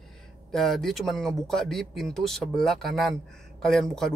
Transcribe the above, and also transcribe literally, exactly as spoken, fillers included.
Ya, dia cuma ngebuka di pintu sebelah kanan. Kalian buka dulu.